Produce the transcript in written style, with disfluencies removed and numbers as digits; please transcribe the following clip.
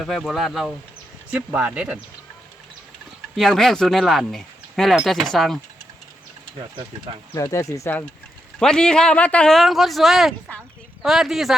ไฟโบราณเรา10 บาทเด้นั่น ยังแพงสุดในร้านนี่ให้แล้วแต่สิสั่ง เดี๋ยวจะสีตัง แล้วแต่สิสั่งสวัสดีค่ะมาตาเหิงคนสวย 30 สวัสดี